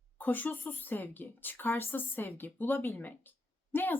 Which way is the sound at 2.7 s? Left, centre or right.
Left.